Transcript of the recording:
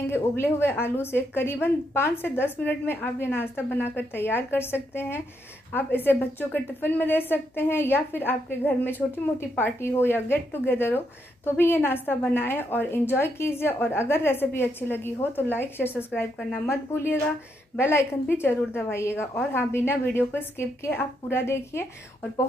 उबले हुए आलू से करीबन 5 से 10 मिनट में आप ये नाश्ता बनाकर तैयार कर सकते हैं। आप इसे बच्चों के टिफ़िन में दे सकते हैं या फिर आपके घर में छोटी मोटी पार्टी हो या गेट टुगेदर हो तो भी ये नाश्ता बनाएं और एंजॉय कीजिए। और अगर रेसिपी अच्छी लगी हो तो like share subscribe करना मत भूलिएगा, बेल आइकन भी ज़रूर दबाइएगा। और हाँ, बिना वीडियो को स्किप किए आप पूरा देखिए और।